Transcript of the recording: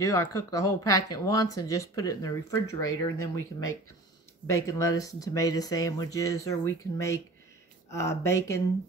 I cook the whole pack at once and just put it in the refrigerator, and then we can make bacon, lettuce, and tomato sandwiches, or we can make bacon.